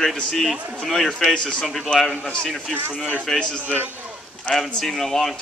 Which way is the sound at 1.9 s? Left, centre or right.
Left.